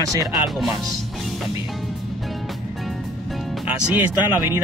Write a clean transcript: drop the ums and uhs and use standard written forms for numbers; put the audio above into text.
Hacer algo más también. Así está la avenida.